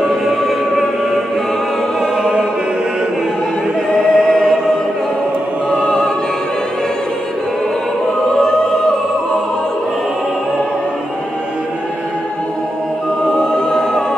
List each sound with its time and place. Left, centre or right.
0.0 s music: centre
3.9 s choir: centre
5.7 s opera: centre
8.4 s choir: centre
13.3 s choir: centre